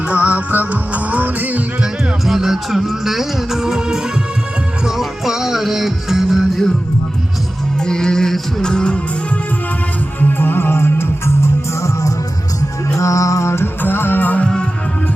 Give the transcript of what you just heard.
మా ప్రభువు నీకై నిలచుండెను. గొప్ప రక్షణ యేసుడు నాడుగా.